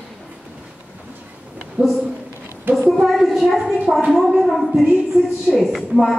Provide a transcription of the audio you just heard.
Выступает участник под номером 36.